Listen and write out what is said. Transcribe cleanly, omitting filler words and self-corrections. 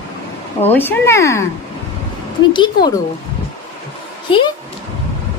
ও সোনা, তুমি কি করো? কি?